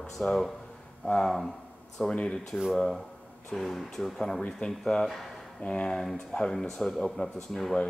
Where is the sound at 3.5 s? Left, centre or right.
Centre.